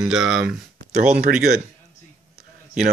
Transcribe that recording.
they're holding pretty good.